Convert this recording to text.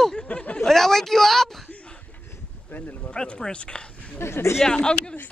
Did I wake you up? That's brisk. Yeah, I'm gonna.